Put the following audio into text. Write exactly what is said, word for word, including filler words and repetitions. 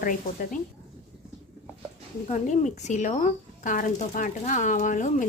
అయిపోతుంది. ఇదిగోండి, మిక్సీలో కారంతో పాటుగా ఆవాలు.